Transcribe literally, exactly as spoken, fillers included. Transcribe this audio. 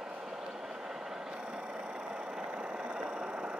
(no speech)